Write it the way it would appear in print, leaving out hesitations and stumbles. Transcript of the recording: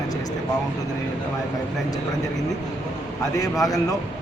చేస్తే బాగుంటుందని మా యొక్క అభిప్రాయం చెప్పడం జరిగింది. అదే భాగంలో.